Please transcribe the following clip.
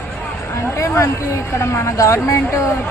అంటే మనకి ఇక్కడ మన గవర్నమెంట్.